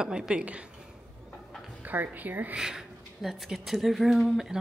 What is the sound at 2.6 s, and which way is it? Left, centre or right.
Speech, centre.